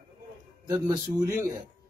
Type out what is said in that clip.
Dad mas-uuliin ah.